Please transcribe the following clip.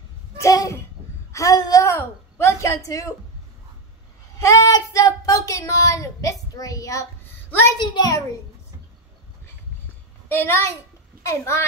Hello, welcome to Hexa Pokemon Mystery of Legendaries. And I am.